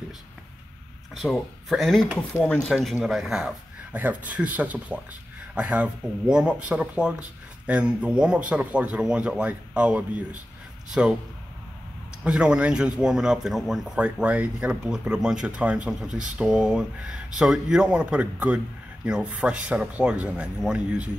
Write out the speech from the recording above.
So for any performance engine that I have, I have two sets of plugs. I have a warm-up set of plugs, and the warm-up set of plugs are the ones that like I'll abuse. So, as you know, when an engine's warming up, they don't run quite right. You got to blip it a bunch of times. Sometimes they stall. So you don't want to put a good, fresh set of plugs in there. You want to use your